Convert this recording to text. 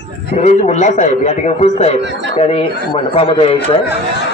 फिरोज मुल्ला साहेब या ठिकाणी उपस्थित आहेत, त्यांनी मंडपामध्ये यायचं आहे.